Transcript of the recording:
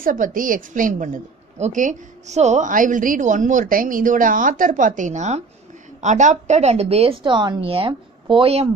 பற்றி explain பண்ணுது. Okay, so I will read one more time. இதோட author பார்த்தீங்கன்னா adapted and based on a poem.